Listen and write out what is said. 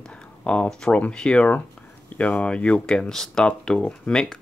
From here, you can start to make.